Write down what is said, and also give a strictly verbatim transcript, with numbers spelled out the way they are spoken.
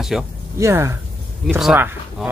Mas yo. Ya, Ini cerah.